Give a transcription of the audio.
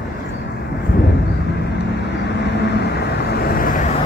(no speech)